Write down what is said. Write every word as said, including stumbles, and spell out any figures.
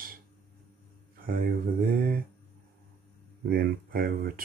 pi over there, then pi over two.